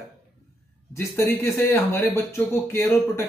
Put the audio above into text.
जिस तरीके से हमारे बच्चों को केयर और प्रोटेक्शन।